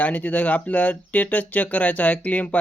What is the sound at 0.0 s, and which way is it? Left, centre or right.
Speech, left.